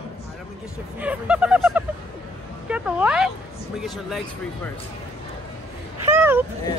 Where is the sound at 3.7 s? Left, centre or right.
Centre.